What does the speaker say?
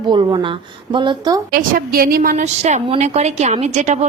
বলবো না বলো তো? এইসব জ্ঞানী মানুষরা মনে করে কি আমি যেটা।